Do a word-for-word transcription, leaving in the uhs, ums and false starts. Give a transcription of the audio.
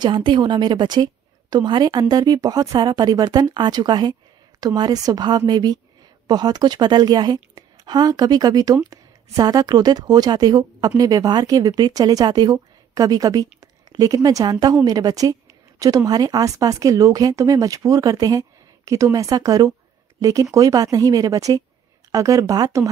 जानते हो ना मेरे बच्चे, तुम्हारे अंदर भी बहुत सारा परिवर्तन आ चुका है, तुम्हारे स्वभाव में भी बहुत कुछ बदल गया है। हाँ, कभी कभी तुम ज़्यादा क्रोधित हो जाते हो, अपने व्यवहार के विपरीत चले जाते हो कभी कभी, लेकिन मैं जानता हूँ मेरे बच्चे, जो तुम्हारे आसपास के लोग हैं तुम्हें मजबूर करते हैं कि तुम ऐसा करो, लेकिन कोई बात नहीं मेरे बच्चे, अगर बात तुम्हारे।